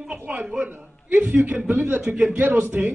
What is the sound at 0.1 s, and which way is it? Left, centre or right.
A man's voice, right.